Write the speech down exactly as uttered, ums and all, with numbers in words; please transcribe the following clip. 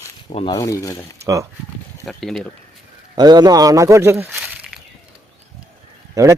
ഒന്നാകെ മണിക്കല്ലേ? ആ. കട്ട് ചെയ്യേണ്ടി വരും. അത് ഒന്ന് അണ്ണാക്ക് പഠിച്ചൊക്കെ എവിടെ?